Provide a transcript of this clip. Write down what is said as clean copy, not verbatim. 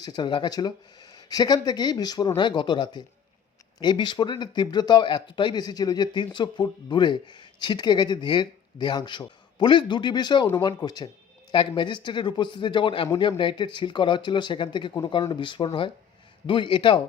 স্টেশনে রাখা ছিল। সেখান থেকেই বিস্ফোরণ হয় গত রাতে। এই বিস্ফোরণের তীব্রতাও এতটাই বেশি ছিল যে 300 ফুট দূরে ছিটকে গেছে দেহের দেহাংশ। পুলিশ দুটি বিষয় অনুমান করছেন। এক, ম্যাজিস্ট্রেটের উপস্থিতিতে যখন ammonium nitrate seal করা হচ্ছিল সেখান থেকে কোনো কারণে বিস্ফোরণ হয়। দুই, এটাও।